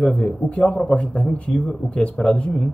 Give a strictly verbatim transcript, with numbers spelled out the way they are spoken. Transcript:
Vai ver o que é uma proposta interventiva, o que é esperado de mim.